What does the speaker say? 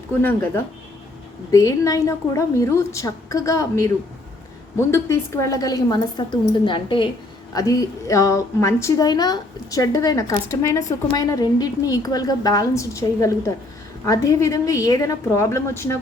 చెప్పుకున్నాం కదా, దేన్నైనా కూడా మీరు చక్కగా మీరు ముందుకు తీసుకువెళ్ళగలిగే మనస్తత్వం ఉంటుంది. అంటే అది మంచిదైనా చెడ్డదైనా, కష్టమైన సుఖమైన రెండింటిని ఈక్వల్గా బ్యాలెన్స్ చేయగలుగుతారు. అదేవిధంగా ఏదైనా ప్రాబ్లం వచ్చినా.